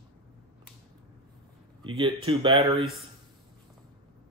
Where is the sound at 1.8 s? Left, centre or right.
Centre.